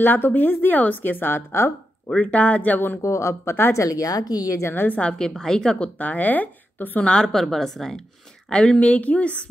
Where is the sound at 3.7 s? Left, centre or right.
Left.